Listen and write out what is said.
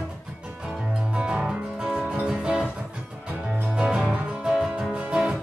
(no speech)